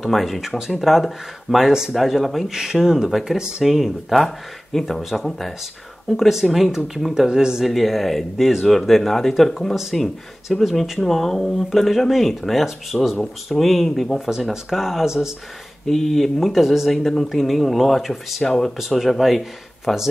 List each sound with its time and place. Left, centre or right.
0.0 s speech: centre
2.0 s speech: centre
4.7 s speech: centre
7.2 s speech: centre
7.6 s speech: centre
16.9 s speech: centre
18.4 s speech: centre
18.8 s speech: centre